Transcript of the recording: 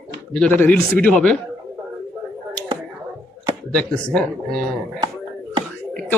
যেহেতু এটা একটা রিলস ভিডিও হবে, দেখতেছি। হ্যাঁ।